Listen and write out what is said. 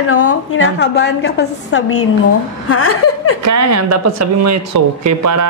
Ano? Kinakabahan ka pa sa sasabihin mo? Ha? Kaya nga, dapat sabi mo it's okay para